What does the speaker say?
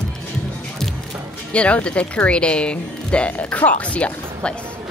You know, the decorating, the Crocs, yeah, place.